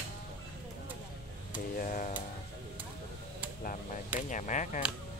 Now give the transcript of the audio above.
Thì làm cái nhà mát ha.